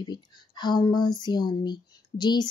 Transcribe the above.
Have mercy on me. Jesus.